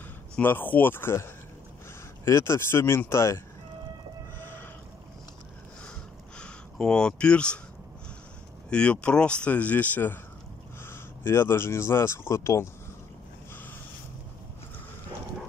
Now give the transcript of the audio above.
Находка. Это все минтай. Вон пирс. Ее просто здесь, я даже не знаю, сколько тонн.